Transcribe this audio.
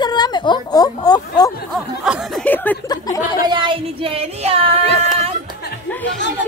Rami. Oh. Gagayahin ni Jenny yan.